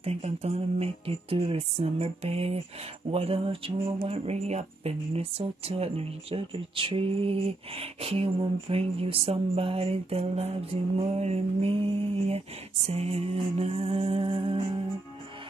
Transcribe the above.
Think I'm gonna make it through the summer, babe. Why don't you worry up in mistletoe under the tree? He won't bring you somebody that loves you more than me. Yeah, Santa.